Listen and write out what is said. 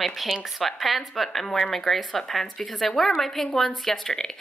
My pink sweatpants, but I'm wearing my gray sweatpants because I wore my pink ones yesterday.